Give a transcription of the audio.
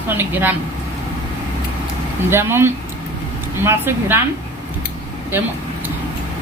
অনেক ঘ্রাণ, যেমন মাছের ঘ্রাণ তেমন।